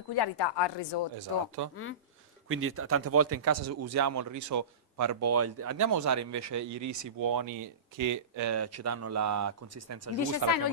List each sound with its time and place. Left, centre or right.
0.1 s speech: left
1.6 s speech: right
2.4 s speech: right
10.4 s speech: right